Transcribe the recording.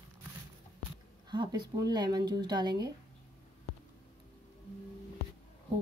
Half spoon lemon juice डालेंगे।